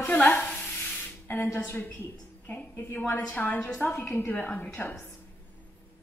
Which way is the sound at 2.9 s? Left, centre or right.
Left.